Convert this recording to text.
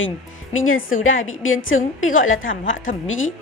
Mỹ nhân xứ Đài bị biến chứng, bị gọi là thảm họa thẩm mỹ.